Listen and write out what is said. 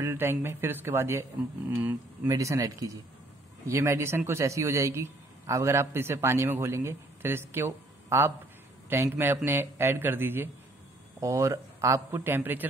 Tank में, फिर उसके बाद ये मेडिसिन ऐड कीजिए। ये मेडिसिन कुछ ऐसी हो जाएगी। अब अगर आप इसे पानी में घोलेंगे फिर इसके आप टैंक में अपने ऐड कर दीजिए और आपको टेम्परेचर।